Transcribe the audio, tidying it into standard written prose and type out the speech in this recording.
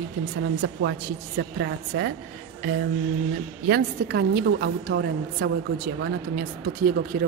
Tym samym zapłacić za pracę. Jan Styka nie był autorem całego dzieła, natomiast pod jego